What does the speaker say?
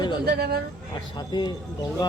আর সাথে গঙ্গা।